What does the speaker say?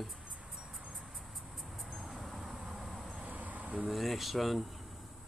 And the next one.